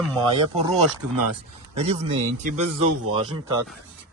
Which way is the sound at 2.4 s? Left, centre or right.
Right.